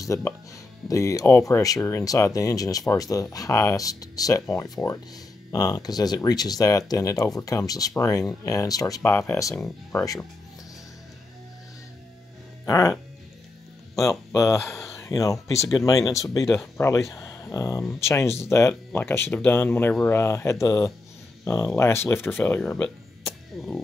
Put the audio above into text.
The oil pressure inside the engine as far as the highest set point for it, because as it reaches that, then it overcomes the spring and starts bypassing pressure. All right. Well, you know, piece of good maintenance would be to probably change that like I should have done whenever I had the last lifter failure, but